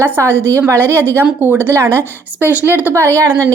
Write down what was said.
സാധ്യതയും വളരെയധികം കൂടുതലാണ്. സ്പെഷ്യലി എടുത്ത് പറയുകയാണെന്നുണ്ടെങ്കിൽ.